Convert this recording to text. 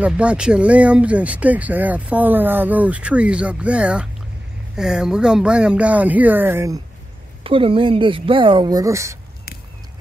A bunch of limbs and sticks that have fallen out of those trees up there, and we're going to bring them down here and put them in this barrel with us.